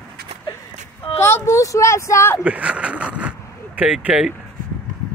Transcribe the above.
Go Boost Reps up. KK.